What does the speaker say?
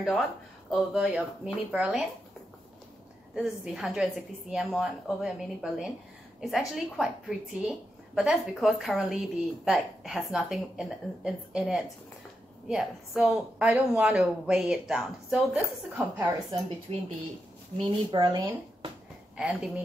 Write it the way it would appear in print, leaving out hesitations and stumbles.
Dot over your mini Berlin. This is the 160 cm one over your mini Berlin. It's actually quite pretty, but that's because currently the bag has nothing in it. Yeah, so I don't want to weigh it down. So this is a comparison between the mini Berlin and the mini.